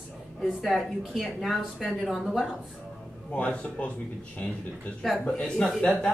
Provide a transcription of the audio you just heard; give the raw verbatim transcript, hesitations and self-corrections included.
Is that you can't now spend it on the wells. Well, I suppose we could change it at district, but it's That- it- it- not, that, that.